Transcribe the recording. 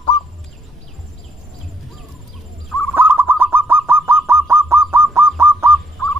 (no speech)